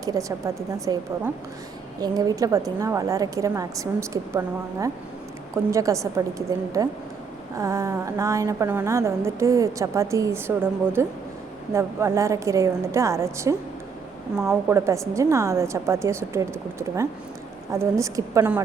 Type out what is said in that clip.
கீரை சப்பாத்தி தான் செய்ய போகிறோம். எங்கள் வீட்டில் பார்த்திங்கன்னா வல்லாரைக்கீரை மேக்ஸிமம் ஸ்கிப் பண்ணுவாங்க, கொஞ்சம் கசப்படிக்குதுன்ட்டு. நான் என்ன பண்ணுவேன்னா, அதை வந்துட்டு சப்பாத்தி சுடும்போது இந்த வல்லாரைக்கீரையை வந்துட்டு அரைச்சி மாவு கூட பிசைஞ்சு நான் அதை சப்பாத்தியாக சுட்டு எடுத்து கொடுத்துருவேன். அது வந்து ஸ்கிப் பண்ண மாட்டாங்க.